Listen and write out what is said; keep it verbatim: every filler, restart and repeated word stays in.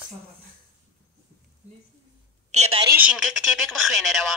لەبارەی ژینگە کتێبێک بخوێنەرەوە.